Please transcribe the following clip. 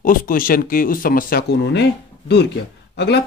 उस क्वेश्चन की, उस समस्या को उन्होंने दूर किया। अगला।